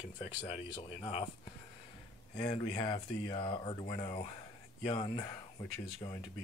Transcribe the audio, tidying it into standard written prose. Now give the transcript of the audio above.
Can fix that easily enough. And we have the Arduino Yun, which is going to be